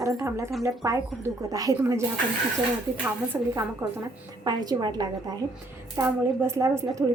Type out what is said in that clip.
कारण थांबल्या थांबल्या पाय खूप दुखत आहेत. म्हणजे आपण किचनवरती थांबून सगळी कामं करतो ना, पायाची वाट लागत आहे. त्यामुळे बसल्या बसल्या थोडी.